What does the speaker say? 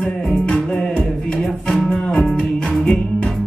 Segue leve, afinal ninguém.